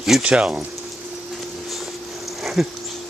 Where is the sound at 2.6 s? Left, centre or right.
Centre.